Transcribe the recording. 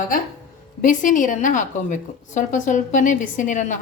ಆಗ ಬಿಸಿ ನೀರನ್ನು ಹಾಕ್ಕೊಬೇಕು. ಸ್ವಲ್ಪ ಸ್ವಲ್ಪನೇ ಬಿಸಿ ನೀರನ್ನು.